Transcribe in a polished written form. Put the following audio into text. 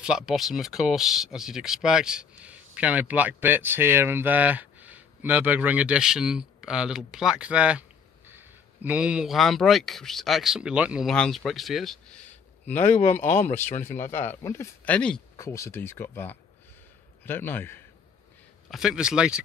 Flat bottom, of course, as you'd expect. Piano black bits here and there. Nürburgring edition, little plaque there. Normal handbrake, which is excellent. We like normal handbrakes for years. No armrest or anything like that. I wonder if any Corsa D's got that. I don't know. I think this later